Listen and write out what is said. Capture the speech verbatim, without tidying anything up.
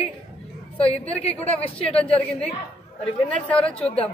So ఇద్దరికి కూడా wish చేయడం జరిగింది. మరి విన్నర్స్ ఎవరో చూద్దాం.